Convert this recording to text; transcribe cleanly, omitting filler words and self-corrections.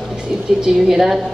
Do you hear that?